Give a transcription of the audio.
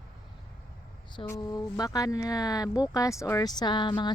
So, baka na bukas or sa mga